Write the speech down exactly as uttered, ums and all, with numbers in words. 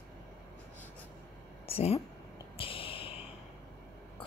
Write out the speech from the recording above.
زين.